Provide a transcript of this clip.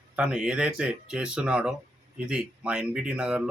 తను ఏదైతే చేస్తున్నాడో ఇది మా ఎన్బిటి నగర్లో.